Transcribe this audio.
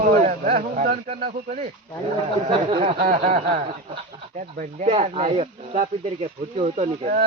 મેં હું દાન કરી નાખું પેલી. તે આ તરીકે ફૂટ્યો હતો ને કે.